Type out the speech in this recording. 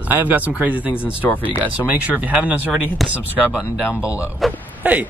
I have got some crazy things in store for you guys, so make sure if you haven't already, hit the subscribe button down below. Hey,